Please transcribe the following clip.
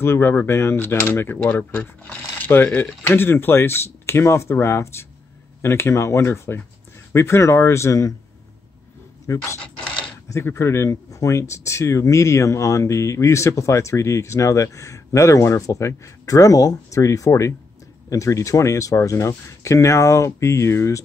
Glue rubber bands down to make it waterproof. But it printed in place, came off the raft, and it came out wonderfully. We printed ours in, oops, I think we printed in 0.2 medium on the, we use Simplify3D because now that, another wonderful thing, Dremel 3D40 and 3D20, as far as I know, can now be used.